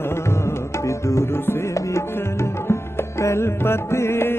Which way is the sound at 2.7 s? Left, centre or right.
Left.